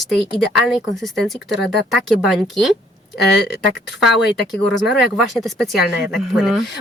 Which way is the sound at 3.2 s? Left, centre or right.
Left.